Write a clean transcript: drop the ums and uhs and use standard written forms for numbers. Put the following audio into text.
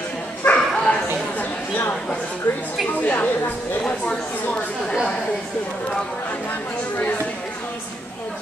Now, as crazy as it is,